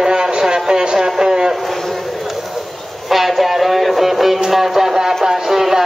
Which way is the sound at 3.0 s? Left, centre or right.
Centre.